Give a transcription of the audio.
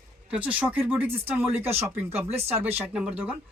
এটা হচ্ছে শখের boutiques, Eastern Mallika shopping complex, 4/60 নম্বর দোকান।